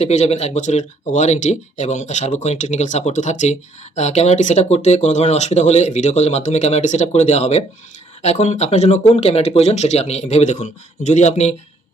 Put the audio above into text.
পেয়ে যাবেন 1 বছরের ওয়ারেন্টি এবং সার্বক্ষণিক টেকনিক্যাল সাপোর্ট তো থাকছেই। ক্যামেরাটি সেট করতে কোনো ধরনের অসুবিধা হলে ভিডিও কলের মাধ্যমে ক্যামেরাটি সেট করে দেওয়া হবে। এখন আপনার জন্য কোন ক্যামেরাটি প্রয়োজন সেটি আপনি ভেবে দেখুন। যদি আপনি